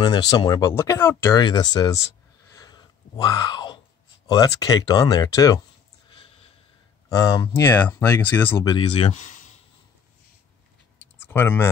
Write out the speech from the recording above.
In there somewhere, but look at how dirty this is. Wow. Oh, that's caked on there too. Yeah, now you can see this a little bit easier. It's quite a mess.